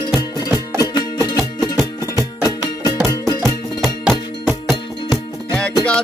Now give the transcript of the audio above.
একা।